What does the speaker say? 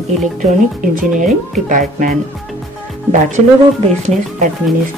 Electronic Engineering Department. Bachelor of Business Administration.